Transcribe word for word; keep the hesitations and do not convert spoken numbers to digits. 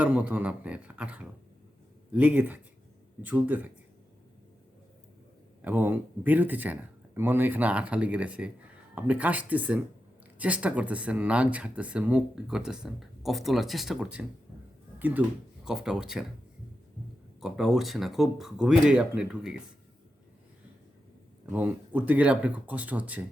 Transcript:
মতন আপনার আঠালো লেগে থাকে, ঝুলতে থাকে এবং বেরোতে চায় না। মনে হয় এখানে আঠা লেগে রয়েছে। আপনি কাশতেছেন, চেষ্টা করতেছেন, নাক ঝাড়তেছেন, মুখ করতেছেন, কফ তোলার চেষ্টা করছেন, কিন্তু কফটা উঠছে না, কফটা উঠছে না, খুব গভীরে আপনি ঢুকে গেছে এবং উঠতে গেলে আপনি খুব কষ্ট হচ্ছে।